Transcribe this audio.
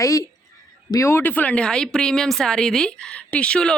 High beautiful అండి, high premium sari ఇది. టిష్యూలో.